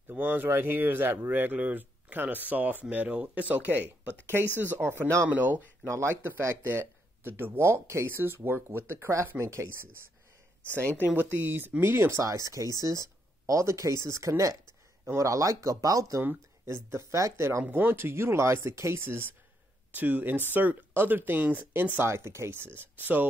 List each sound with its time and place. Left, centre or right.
0.1 s speech: right
5.9 s speech: right
12.2 s speech: right
16.2 s speech: right
17.6 s speech: right
22.0 s speech: right